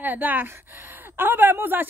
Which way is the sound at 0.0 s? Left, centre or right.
Right.